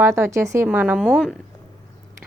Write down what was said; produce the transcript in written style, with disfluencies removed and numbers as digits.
తర్వాత వచ్చేసి మనము.